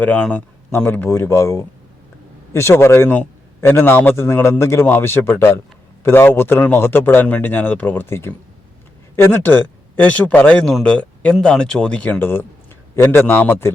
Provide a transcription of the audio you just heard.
ാണ് നമ്മിൽ ഭൂരിഭാഗവും. ഈശോ പറയുന്നു, എന്റെ നാമത്തിൽ നിങ്ങൾ എന്തെങ്കിലും ആവശ്യപ്പെട്ടാൽ പിതാവ് പുത്രനിൽ മഹത്വപ്പെടാൻ വേണ്ടി ഞാനത് പ്രവർത്തിക്കും. എന്നിട്ട് യേശു പറയുന്നുണ്ട്, എന്താണ് ചോദിക്കേണ്ടത്? എന്റെ നാമത്തിൽ.